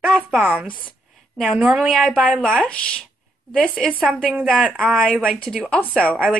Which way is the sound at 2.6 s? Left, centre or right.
Centre.